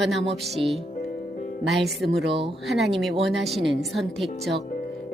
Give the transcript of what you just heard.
변함없이 말씀으로 하나님이 원하시는 선택적